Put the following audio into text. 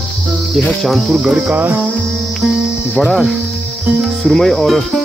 यह है चांदपुरगढ़ का बड़ा सुरमई और